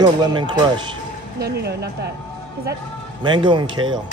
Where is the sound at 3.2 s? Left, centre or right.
Centre.